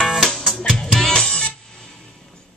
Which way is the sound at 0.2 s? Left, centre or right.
Centre.